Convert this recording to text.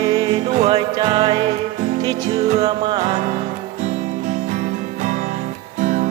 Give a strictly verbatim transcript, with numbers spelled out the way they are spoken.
ด้วยใจ ที่เชื่อมั่น